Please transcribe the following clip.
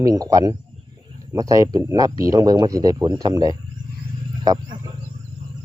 มิ่งขวัญ มาใส่เป็นนาปีลองเบิ่งมันสิได้ผลส่ำใดครับ